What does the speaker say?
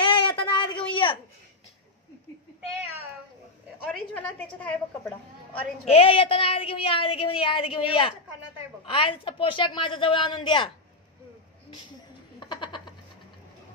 ए, येताना आहेर घेऊन ये. ते ऑरेंज वाला त्याच्यात आहे बघ कपडा ऑरेंज. ए, येताना आहेर घेऊन या, आहेर घेऊन या, आहेर घेऊन या. खानात आहे बघ. आहेरचा पोशाख माझ्या जवळ आणून द्या.